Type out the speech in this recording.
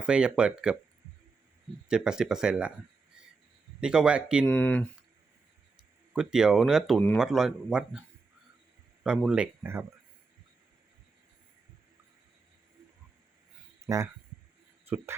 เฟ่จะเปิดเกือบ 70-80%ละ นี่ก็แวะกิน ก๋วยเตี๋ยวเนื้อตุ๋นวัด ดอยมูลเหล็กนะครับ นะ สุด